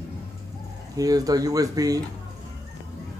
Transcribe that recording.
Here's the USB.